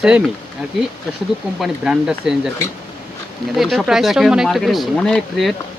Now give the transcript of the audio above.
সেমই আর কি, এটা শুধু কোম্পানি ব্র্যান্ডটা চেঞ্জ আর কি। কিন্তু এটার প্রাইসটাও মনে হয় একটু বেশি। অনেক রেট।